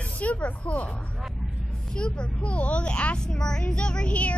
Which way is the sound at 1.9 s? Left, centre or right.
Left.